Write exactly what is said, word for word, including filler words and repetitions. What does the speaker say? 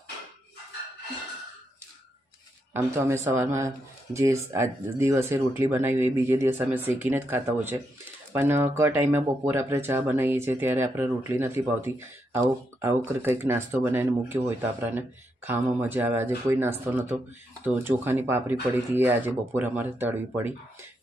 આમ તો અમે સવારમાં જે આ દિવસે રોટલી બનાવી હોય એ બીજે દિવસે અમે શેકીને જ ખાતા હોય છે, પણ ક ટાઈમે બપોરે આપણે ચા બનાવીએ છીએ ત્યારે આપણે રોટલી નથી ભાવતી. આવો આવો કંઈક નાસ્તો બનાવીને મૂક્યો હોય તો આપણને ખાવામાં મજા આવે. આજે કોઈ નાસ્તો નહોતો તો ચોખાની પાપડી પડી હતી, એ આજે બપોરે અમારે તળવી પડી.